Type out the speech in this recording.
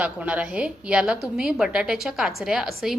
दाखवणार आहे. याला तुम्ही बटाट्याच्या काचऱ्या असंही.